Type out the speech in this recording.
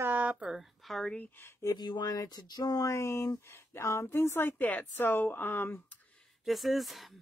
Or party if you wanted to join, things like that. So this is